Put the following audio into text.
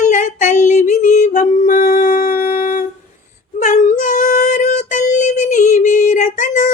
తల్లివి నీవమ్మా, బంగారు తల్లివి నీవే, రతనాల.